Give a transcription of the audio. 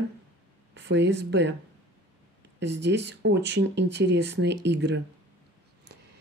ФСБ. Здесь очень интересные игры.